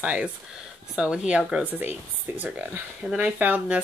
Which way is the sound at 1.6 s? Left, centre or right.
Right.